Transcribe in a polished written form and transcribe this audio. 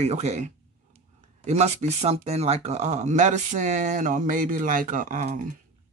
Okay. It must be something like a medicine or maybe like a.